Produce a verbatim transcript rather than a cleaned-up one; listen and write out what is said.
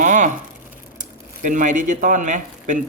เป็นไมค์ดิจิตอลไหมเป็น